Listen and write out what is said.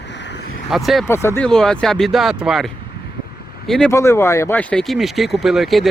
А це посадило, а ця біда, тварь. І не поливає. Бачите, які мішки купили, який.